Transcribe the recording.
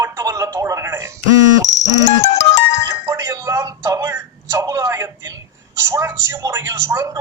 மட்டுமல்ல தோழர்களே, எப்படியெல்லாம் தமிழ் சமுதாயத்தில் சுழற்சி முறையில் சுழன்று